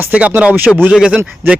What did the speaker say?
থেকে আপনারা অবশ্যই বুঝে গেছেন যে।